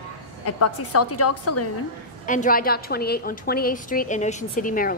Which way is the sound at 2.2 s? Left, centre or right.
Centre.